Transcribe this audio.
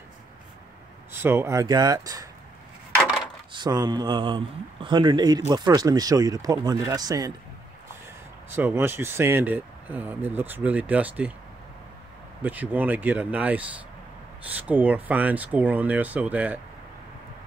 So I got some 180. Well, first let me show you the part one that I sanded. So once you sand it, it looks really dusty, but you want to get a nice score, fine score on there so that